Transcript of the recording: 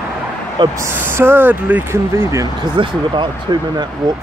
Absurdly convenient, because this is about a 2-minute walk.